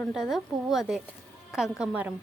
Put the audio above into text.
ఉంటుందో పువ్వు అదే కనకాంబరం.